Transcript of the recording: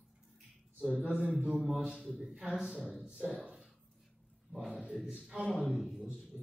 So it doesn't do much to the cancer itself, but it is commonly used.